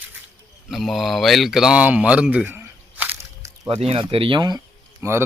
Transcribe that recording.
நம்ம வயலுக்கு தான் மருந்து பார்த்தீங்கன்னா தெரியும். மருந்து.